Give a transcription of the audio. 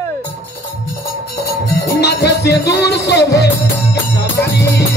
माथे सिंदूर शोभे सवारी।